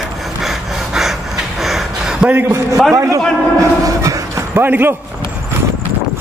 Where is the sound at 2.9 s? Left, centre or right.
Right.